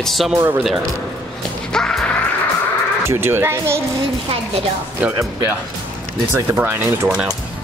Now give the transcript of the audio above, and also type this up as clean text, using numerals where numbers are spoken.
It's somewhere over there. You would do it. Brian Ames is inside the door. Oh, yeah. It's like the Brian Ames door now.